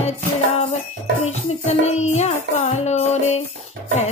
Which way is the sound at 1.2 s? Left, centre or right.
Left.